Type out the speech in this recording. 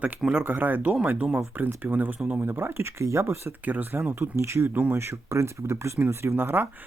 Так як Мальорка грає вдома, і дома, в принципі, вони в основному і набирають очки, я би все-таки розглянув тут нічию, думаю, що в принципі буде плюс-мінус рівна гра.